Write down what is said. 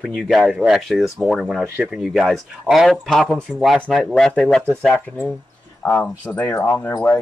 You guys, or actually this morning when I was shipping you guys, all Poppems from last night left. They left this afternoon, so they are on their way.